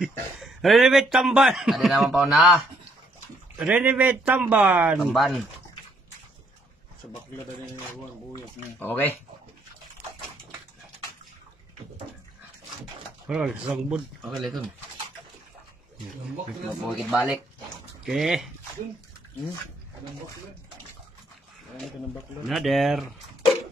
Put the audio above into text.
Renovate Tamban. Adi naman pauna. Renovate Tamban. Tamban. Sa bakla na rin yung buyo. Okay. Wala, sangbod. Okay la ito. Mabukit balik. Okay. Another.